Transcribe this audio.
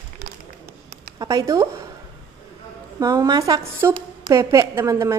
Apa itu? Mau masak sup bebek teman-teman.